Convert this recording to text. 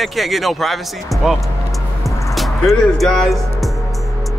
Can't get no privacy. Well, here it is, guys.